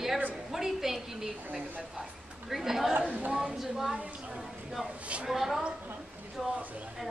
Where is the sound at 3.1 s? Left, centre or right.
Right.